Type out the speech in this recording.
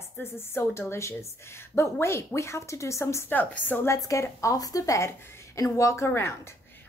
This is so delicious. But wait, we have to do some stuff. So let's get off the bed and walk around.